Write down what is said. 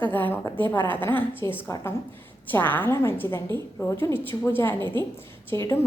చక్కగా ఒక దీపారాధన చేసుకోవటం చాలా మంచిదండి. రోజు నిత్య పూజ అనేది చేయటం.